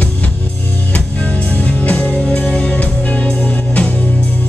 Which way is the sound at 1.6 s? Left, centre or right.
Left.